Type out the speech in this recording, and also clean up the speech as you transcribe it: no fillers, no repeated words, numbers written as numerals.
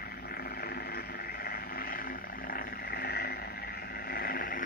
(no speech)